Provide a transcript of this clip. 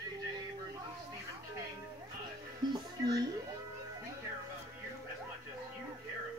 J.J. Abrams and Stephen King. We care about you as much as you care.